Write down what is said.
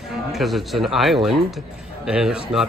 Because it's an island and it's not